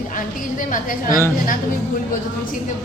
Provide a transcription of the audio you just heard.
আন্টিকে যদি মাথায় আসে, আন্টি না তুমি ভুল বলছো, তুমি চিনতে।